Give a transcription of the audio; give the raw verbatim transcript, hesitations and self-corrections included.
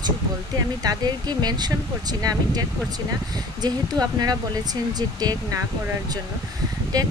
বলতে। আমি তাদেরকে মেনশন করছি না, আমি ট্যাগ করছি না, যেহেতু আপনারা বলেছেন যে ট্যাগ না করার জন্য। ট্যাগ।